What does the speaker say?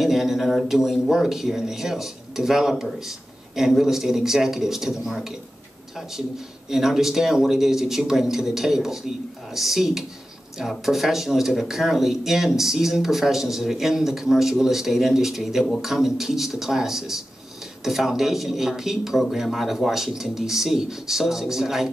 In and are doing work here in the Hill, developers and real estate executives to the market. Touch and understand what it is that you bring to the table. Seek professionals that are currently in, seasoned professionals that are in the commercial real estate industry that will come and teach the classes. The Foundation AP program out of Washington, D.C. So successful.